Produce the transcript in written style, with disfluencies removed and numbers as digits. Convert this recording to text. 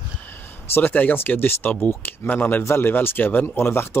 Så dette er en ganske dyster bok, men han er veldig velskreven, og han er verdt å